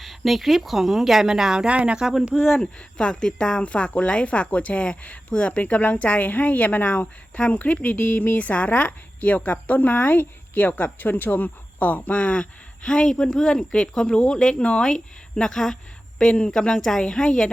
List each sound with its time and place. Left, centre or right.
0.0 s speech: centre
1.6 s speech: right
2.0 s speech: centre
2.6 s speech: centre